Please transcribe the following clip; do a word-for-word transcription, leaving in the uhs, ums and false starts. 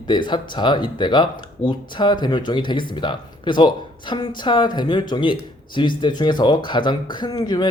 이때 사 차, 이때가 오 차 대멸종이 되겠습니다. 그래서 삼 차 대멸종이 지리시대 중에서 가장 큰 규모의